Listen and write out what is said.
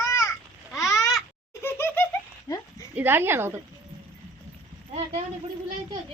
હે? એ દાડિયાનો હતો. હે, ટેવની બુડી બોલાવી છે.